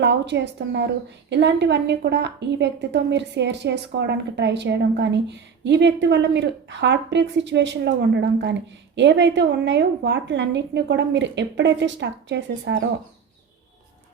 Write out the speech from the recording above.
Love చేస్తున్నారు, ఇలాంటివన్నీ కూడా ఈ వ్యక్తితో మీరు షేర్ చేసుకోవడానికి ట్రై చేయడం కానీ, ఈ వ్యక్తి వల్ల మీరు హార్ట్ బ్రేక్ సిచ్యువేషన్లో ఉండడం కానీ ఏవైతే ఉన్నాయో వాటిలన్నింటినీ కూడా మీరు ఎప్పుడైతే స్టక్ చేసేసారో.